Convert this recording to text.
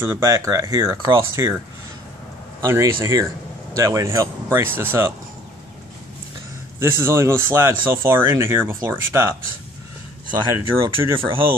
The back right here, across here, underneath of here. That way to help brace this up. This is only going to slide so far into here before it stops. So I had to drill two different holes.